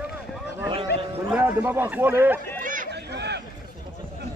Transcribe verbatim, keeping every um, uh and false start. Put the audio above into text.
Бля, nima bu ahvol, ey?